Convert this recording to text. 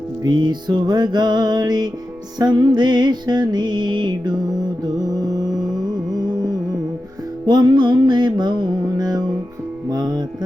ಬೀಸುವ ಗಾಳಿ ಸಂದೇಶ ನೀಡುವುದು, ಒಮ್ಮೊಮ್ಮೆ ಮೌನವು ಮಾತ.